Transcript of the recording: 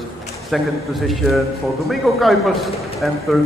Second position for Domingo Kuipers and third.